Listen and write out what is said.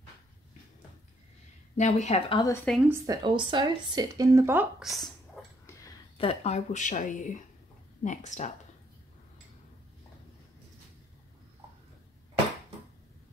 Now we have other things that also sit in the box that I will show you next up.